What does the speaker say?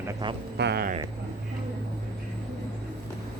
นะครับไป